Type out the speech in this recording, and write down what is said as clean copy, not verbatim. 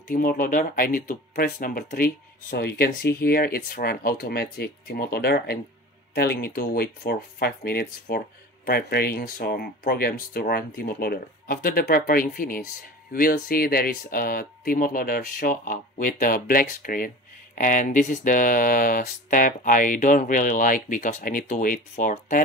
Tmodloader, I need to press number 3. So you can see here it's run automatic Tmodloader and telling me to wait for 5 minutes for preparing some programs to run Tmodloader. After the preparing finish, you will see there is a Tmodloader show up with a black screen, and this is the step I don't really like because I need to wait for 10